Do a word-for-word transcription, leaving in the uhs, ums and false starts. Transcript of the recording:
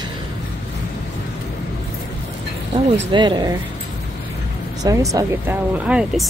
That one's better. So I guess I'll get that one. I this.